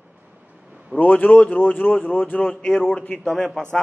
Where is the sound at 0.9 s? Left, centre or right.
Left.